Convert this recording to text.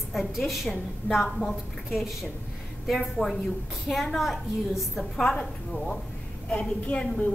Addition, not multiplication. Therefore, you cannot use the product rule. And again, we